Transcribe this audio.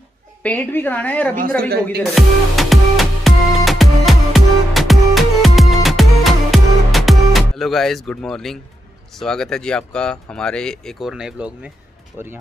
Paint भी कराना है, रबिंग होगी तेरे। Hello guys, good morning, स्वागत है जी आपका हमारे एक और नए ब्लॉग में। और यहाँ।